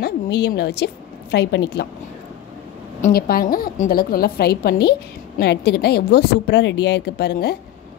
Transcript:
மீடியமில் வச்சு ஃப்ரை பண்ணிக்கலாம். இங்கே பாருங்கள், இந்தளவுக்கு நல்லா ஃப்ரை பண்ணி நான் எடுத்துக்கிட்டேன். எவ்வளோ சூப்பராக ரெடியாக இருக்குது பாருங்கள்.